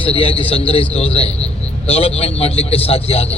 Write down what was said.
ಸರಿಯಾಗಿ ಸಂಗ್ರಹಿಸ್ತಾ ಹೋದ್ರೆ ಡೆವಲಪ್ಮೆಂಟ್ ಮಾಡಲಿಕ್ಕೆ ಸಾಧ್ಯ ಆಗಲ್ಲ.